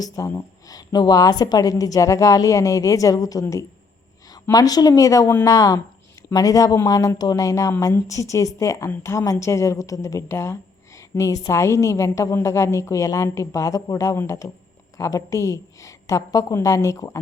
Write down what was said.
నువ్వు ఆశపడింది జరగాలి అనేదే జరుగుతుంది. మనుషుల మీద ఉన్న మనిదాభిమానంతోనైనా మంచి చేస్తే అంతా మంచే జరుగుతుంది బిడ్డ. నీ సాయి నీ వెంట ఉండగా నీకు ఎలాంటి బాధ కూడా ఉండదు. కాబట్టి తప్పకుండా నీకు.